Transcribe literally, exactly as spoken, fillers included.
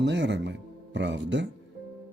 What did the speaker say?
Манерами, правда?